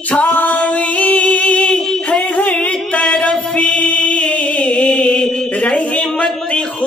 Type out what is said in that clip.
छाई है हर तरफ रहमत।